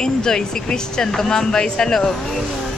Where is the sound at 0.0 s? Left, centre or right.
Centre.